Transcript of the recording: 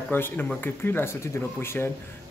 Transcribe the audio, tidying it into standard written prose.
Cloche et ne manquez plus la sortie de nos prochaines.